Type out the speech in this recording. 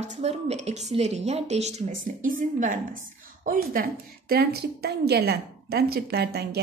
Artıların ve eksilerin yer değiştirmesine izin vermez. O yüzden dendritlerden gelen.